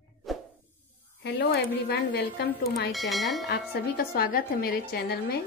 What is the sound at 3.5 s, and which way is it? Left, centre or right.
A woman's voice, left.